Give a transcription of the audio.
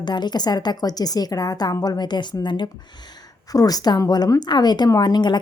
ఇక సరితక్క వచ్చేసి ఇక్కడ తాంబూలం అయితే వేస్తుందండి, ఫ్రూట్స్ తాంబూలం. అవి అయితే మార్నింగ్ అలా.